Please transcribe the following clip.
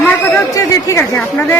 আমার কথা হচ্ছে যে ঠিক আছে, আপনাদের।